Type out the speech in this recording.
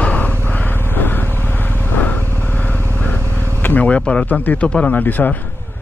Aquí me voy a parar tantito para analizar.